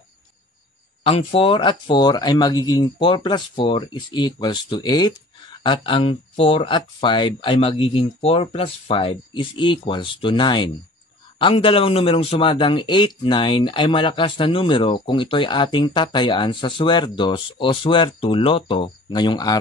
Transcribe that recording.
Ang 4 at 4 ay magiging 4 plus 4 is equals to 8 at ang 4 at 5 ay magiging 4 plus 5 is equals to 9. Ang dalawang numerong sumadang 8, 9 ay malakas na numero kung ito'y ating tatayaan sa Swerdos o Swertu Lotto ngayong araw.